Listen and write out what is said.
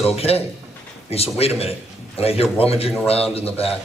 Okay. And he said, wait a minute. And I hear rummaging around in the back.